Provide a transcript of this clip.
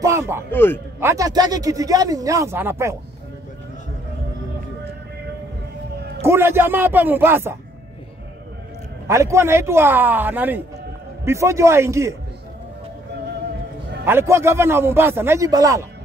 Pamba. Hata taki kiti gani Nyanza anapewa. Kuna jamaa hapa Mombasa alikuwa anaitwa nani? Before Joe aingie, alikuwa governor wa Mombasa, Najib Balala.